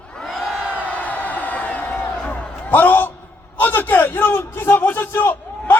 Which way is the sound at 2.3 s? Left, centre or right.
Left.